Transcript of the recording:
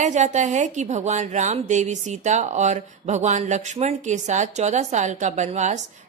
जाता है कि भगवान राम देवी सीता और भगवान लक्ष्मण के साथ 14 साल का वनवास।